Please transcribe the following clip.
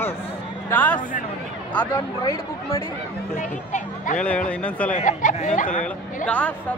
ದಾಸ್, ಅದೊಂದು ride book ಮಾಡಿ. ಹೇಳು ಹೇಳು, ಇನ್ನೊಂದ್ಸಲ ಇನ್ನೊಂದ್ಸಲ ಹೇಳು. ದಾಸ್.